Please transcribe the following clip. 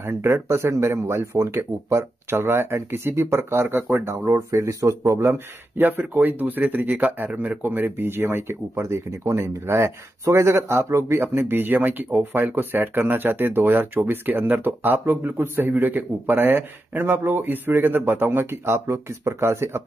100% मेरे mobile phone के ऊपर चल रहा है एंड किसी भी प्रकार का कोई download fail resource problem या फिर कोई दूसरे तरीके का एरर मेरे को मेरे BGMI के ऊपर देखने को नहीं मिल रहा है। सो गाइस, अगर आप लोग भी अपने BGMI की ऑफ फाइल को सेट करना चाहते हैं 2024 के अंदर तो आप लोग बिल्कुल सही वीडियो के ऊपर आए हैं। एंड मैं आप लोगों को इस वीडियो के अंदर बताऊंगा कि आप लोग किस प्रकार से